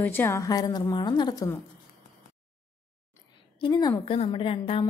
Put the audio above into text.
ആഹാര നിർമ്മാണം നടത്തുന്നു. ഇനി നമുക്ക് നമ്മുടെ രണ്ടാമത്തെ